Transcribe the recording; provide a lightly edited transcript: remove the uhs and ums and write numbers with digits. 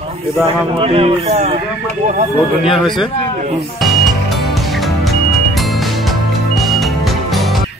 এইবাৰ আমাৰ মূৰ্তি বহুত ধুনীয়া হৈছে।